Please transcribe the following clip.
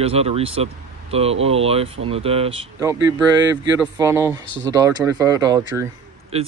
You guys how to reset the oil life on the dash. Don't be brave, get a funnel. This is $1.25 at Dollar Tree. It's